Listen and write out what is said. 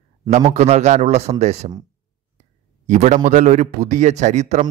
നമുക്ക് നൽകാനുള്ള സന്ദേശം. ഇവിടെ മുതൽ ഒരു പുതിയ ചരിത്രം.